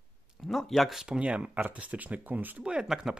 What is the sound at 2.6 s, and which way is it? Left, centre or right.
Speech, right.